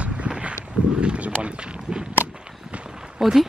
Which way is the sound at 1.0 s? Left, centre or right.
Right.